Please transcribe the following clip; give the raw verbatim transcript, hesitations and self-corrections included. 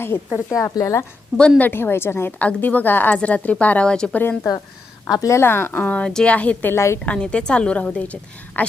आहेत तर त्या आपल्याला बंद ठेवायच्या नाहीत. अगदी बघा, आज रात्री बारा वाजेपर्यंत आपल्याला जे आहे ते लाईट आणि ते चालू राहू द्यायचे.